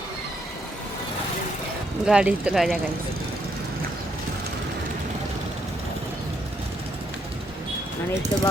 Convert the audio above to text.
गाडी इथं लावल्या गाईस. आणि इथं.